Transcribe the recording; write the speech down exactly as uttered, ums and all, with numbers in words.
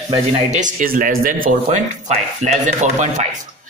Vaginitis is less than four point five, less than four point five.